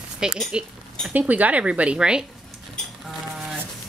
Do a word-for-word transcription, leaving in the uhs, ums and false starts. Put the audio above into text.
Hey, hey, hey. I think we got everybody, right? Uh,